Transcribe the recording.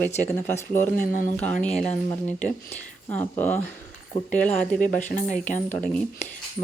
വെച്ചേക്കുന്നത്. ഫസ്റ്റ് ഫ്ലോറിൽ നിന്നൊന്നും കാണിയില്ല എന്ന് പറഞ്ഞിട്ട്. അപ്പോൾ കുട്ടികൾ ആദ്യമേ ഭക്ഷണം കഴിക്കാൻ തുടങ്ങി.